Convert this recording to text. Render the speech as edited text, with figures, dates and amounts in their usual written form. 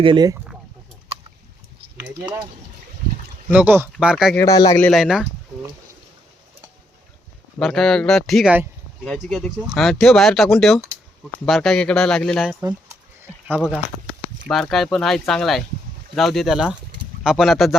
गेले. नको, बारका खेकडा लागलेला आहे ना, बारका खेकडा ठीक आहे. घ्यायची की अध्यक्ष? हा, ठेव, बाहेर टाकून ठेव. बारका खेकडा लागलेला आहे पण हा बघा, बारका आहे पण आहे, चांगला आहे. जाऊ दे त्याला. आपण आता.